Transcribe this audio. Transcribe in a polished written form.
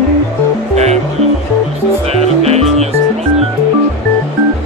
And you said, okay, here's a problem.